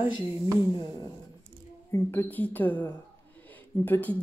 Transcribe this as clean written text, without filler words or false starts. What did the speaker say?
J'ai mis une petite.